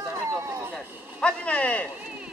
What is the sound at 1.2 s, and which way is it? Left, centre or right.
Speech, centre.